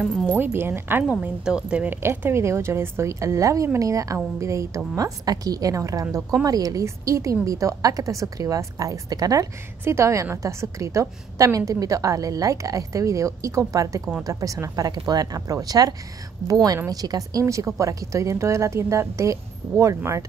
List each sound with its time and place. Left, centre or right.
0.4 s a woman's voice: right
1.4 s speech: centre
1.9 s a woman's voice: right
9.8 s a woman's voice: right
14.9 s a woman's voice: right